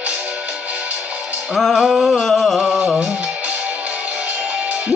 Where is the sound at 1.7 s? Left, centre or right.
Centre.